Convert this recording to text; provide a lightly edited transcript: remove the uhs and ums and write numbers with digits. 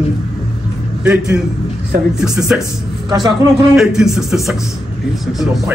1866. Kasa kronkron. 1866 ɛna ɔkɔɛ.